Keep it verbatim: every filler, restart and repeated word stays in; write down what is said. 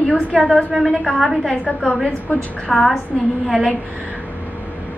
Use किया था उसमें मैंने कहा भी था इसका कवरेज कुछ खास नहीं है, लाइक।